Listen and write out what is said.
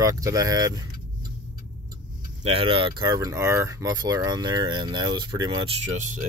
Truck that I had a Carven R muffler on there, and that was pretty much just